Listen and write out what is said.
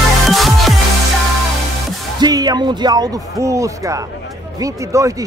Dia Mundial do Fusca, 22 de